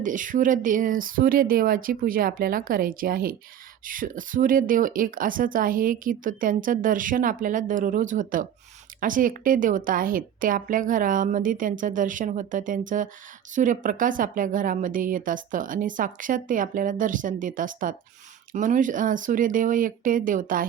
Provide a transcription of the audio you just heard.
सूर्यदेवाची पूजा आपल्याला करायची आहे. सूर्यदेव एक असंच आहे की तो त्यांचं दर्शन आपल्याला दररोज होतं. असे एकटे देवता आहेत, ते आपल्या घरामध्ये त्यांचं दर्शन होतं, त्यांचं सूर्यप्रकाश आपल्या घरामध्ये येत असतं आणि साक्षात ते आपल्याला दर्शन देत असतात. म्हणून सूर्यदेव एकटे देवता आहे.